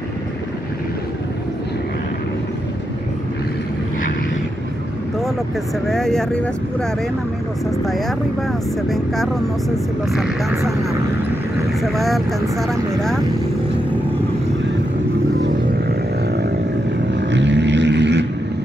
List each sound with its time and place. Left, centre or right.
5.9 s speech: centre
7.7 s speech: centre
11.8 s speech: centre
17.1 s vehicle: right